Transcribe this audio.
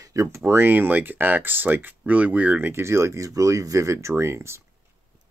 Your brain like acts like really weird, and it gives you like these really vivid dreams.